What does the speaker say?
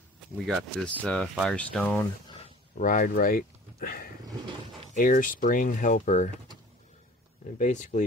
We got this Firestone RideRite air spring helper. It basically